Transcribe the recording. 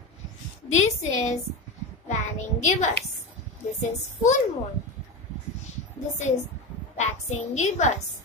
This is waning gibbous. This is full moon. This is waxing gibbous.